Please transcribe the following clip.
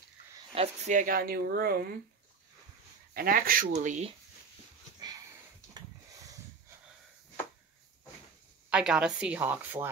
As you can see, I got a new room. And actually, I got a Seahawk flag.